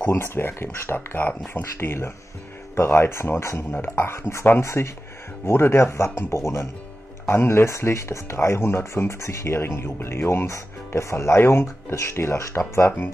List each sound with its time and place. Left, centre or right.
0.0 s speech: left